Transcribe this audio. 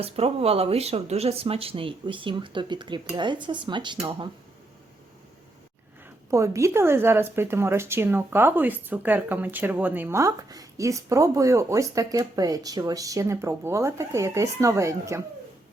Спробувала, вийшов дуже смачний. Усім, хто підкріпляється, смачного. Пообідали, зараз питиму розчинну каву із цукерками "Червоний мак" і спробую ось таке печиво. Ще не пробувала таке, якесь новеньке.